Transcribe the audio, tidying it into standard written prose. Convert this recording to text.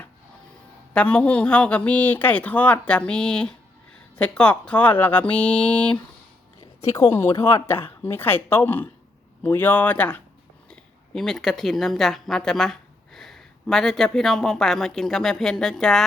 ตำมะฮุ่งเฮาก็มีไก่ทอดจ้ะมี ไส้กรอกทอดแล้วก็มี ซี่โครงหมูทอดจ้ะมีไข่ต้ม หมูยอจ้ะ มีเม็ดกระถินนำจ้ะมาจ้ะมา มาเด้อจ้ะพี่น้องป้องปายมากินกับแม่เพ็ญเด้อจ้า